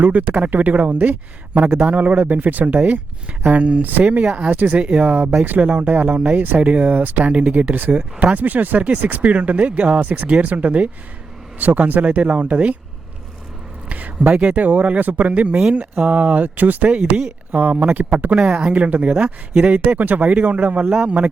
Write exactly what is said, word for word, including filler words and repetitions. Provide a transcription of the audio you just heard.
Bluetooth connectivity కూడా ఉంది మనకు, దానివల్ల కూడా బెనిఫిట్స్ ఉంటాయి. అండ్ సేమ్ ఇక యాజ్ బైక్స్లో ఎలా ఉంటాయో అలా ఉన్నాయి. Side stand indicators. Transmission వచ్చేసరికి సిక్స్ స్పీడ్ ఉంటుంది, సిక్స్ గేర్స్ ఉంటుంది. సో కన్సోల్ అయితే ఇలా ఉంటుంది. బైక్ అయితే ఓవరాల్గా సూపర్ ఉంది. మెయిన్ చూస్తే ఇది ఆ, మనకి పట్టుకునే యాంగిల్ ఉంటుంది కదా, ఇదైతే కొంచెం వైడ్గా ఉండడం వల్ల మనకి.